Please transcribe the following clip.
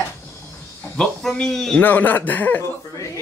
Vote for me! No, not that. Vote for me.